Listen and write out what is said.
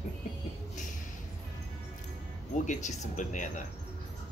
We'll get you some banana.